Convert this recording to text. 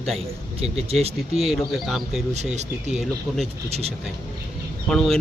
કેમ કે જે સ્થિતિએ એ લોકોએ કામ કર્યું છે એ સ્થિતિ એ લોકોને જ પૂછી શકાય. પણ હું.